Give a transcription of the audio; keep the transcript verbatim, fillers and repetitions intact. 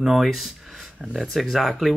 noise. And that's exactly